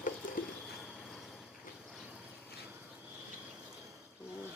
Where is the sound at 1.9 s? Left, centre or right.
Centre.